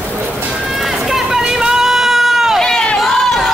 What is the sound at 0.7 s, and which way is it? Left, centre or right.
Music, centre.